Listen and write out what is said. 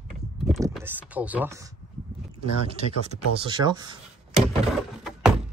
This pulls off. Now I can take off the parcel shelf.